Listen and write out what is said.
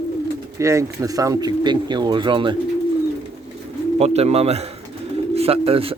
Piękny samczyk, pięknie ułożony. Potem mamy.